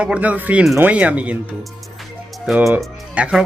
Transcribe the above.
পর্যন্ত ফ্রি নই আমি কিন্তু। তো এখনও।